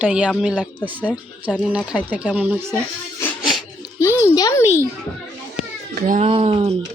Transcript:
Yummy লাগতেছে, জানি না খাইতে কেমন হয়েছে। ইয়াম্মি। ঘ্রাণ।